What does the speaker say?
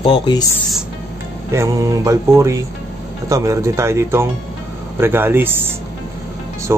Pokis, yung Balfouri. Ito, meron din tayo ditong Regalis. So,